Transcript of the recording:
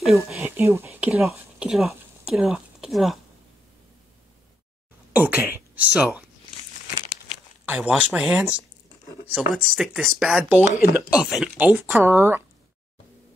Ew, ew, get it off, get it off, get it off, get it off. Okay, so I washed my hands. So let's stick this bad boy in the oven. Okay.